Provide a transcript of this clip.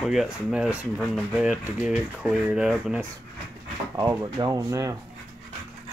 We got some medicine from the vet to get it cleared up, and it's all but gone now.